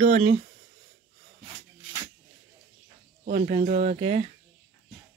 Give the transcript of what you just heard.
ꯐꯦꯡꯗꯣꯛꯑꯅꯤ꯫ ꯀꯣꯟ ꯐꯦꯡꯗꯣꯛꯑꯒꯦ꯫